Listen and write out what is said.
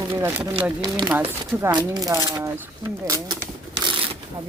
두 개가 들은 거지 마스크가 아닌가 싶은데.